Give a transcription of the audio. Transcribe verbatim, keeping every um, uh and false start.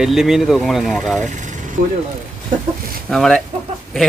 വെല്ലുമീൻ തൂക്കം കൂടെ ഒന്ന് നോക്കാവേ. നമ്മുടെ.